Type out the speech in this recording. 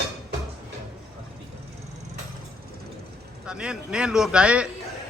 ถ้าเณรรูปใด